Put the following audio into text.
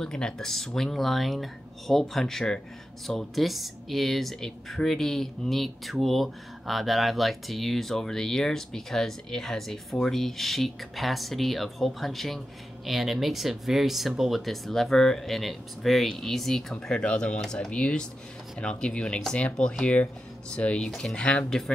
Looking at the Swingline hole puncher. So this is a pretty neat tool that I've liked to use over the years because it has a 40 sheet capacity of hole punching, and it makes it very simple with this lever, and it's very easy compared to other ones I've used. And I'll give you an example here. So you can have different